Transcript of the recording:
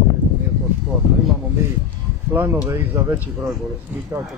Nije to sporno. Imamo mi planove i za veći broj bolesnika.